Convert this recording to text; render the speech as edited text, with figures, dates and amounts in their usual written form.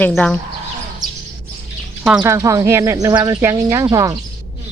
เลขดัง ห้องข้างห้องเฮียนนึกว่ามันเสียงอีหยังห้อง